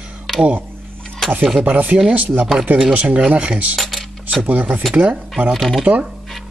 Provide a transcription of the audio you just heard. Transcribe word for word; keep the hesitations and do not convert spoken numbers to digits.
o hacer reparaciones. La parte de los engranajes se puede reciclar para otro motor.